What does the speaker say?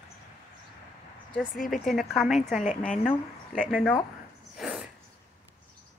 Just leave it in the comments and let me know. Let me know.